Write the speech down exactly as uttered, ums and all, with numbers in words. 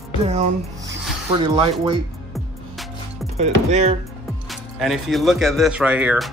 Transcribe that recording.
Down, pretty lightweight. Put it there. And if you look at this right here,